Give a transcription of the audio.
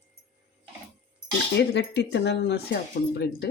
ಏತ್ ಗಟ್ಟಿ ಇತ್ತಂಡಲ ನಸಿ ಆಪುಂಡು ಬ್ರೆಡ್.